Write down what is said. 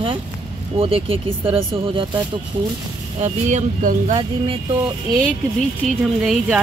है वो देखिए किस तरह से हो जाता है। तो फूल अभी हम गंगा जी में तो एक भी चीज़ हम नहीं जा।